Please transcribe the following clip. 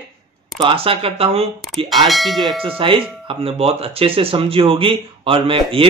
तो आशा करता हूं कि आज की जो एक्सरसाइज आपने बहुत अच्छे से समझी होगी और मैं ये।